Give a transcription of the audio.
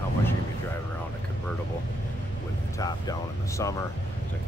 How much you're gonna be driving around a convertible with the top down in the summer. There's a